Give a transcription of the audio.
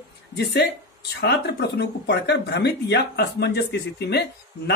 जिससे छात्र प्रश्नों को पढ़कर भ्रमित या असमंजस की स्थिति में न।